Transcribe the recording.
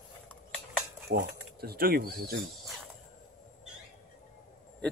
와, 저기 보세요, 저기.